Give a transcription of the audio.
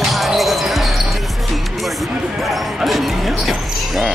I didn't meet him.